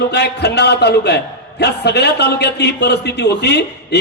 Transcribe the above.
तालुका आहे, खंडाळा तालुका आहे, ह्या सगळ्या तालुक्यातली ही परिस्थिती होती.